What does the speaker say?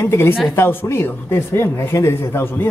Gente que le dice Estados Unidos. ¿Ustedes sabían que hay gente que le dice Estados Unidos?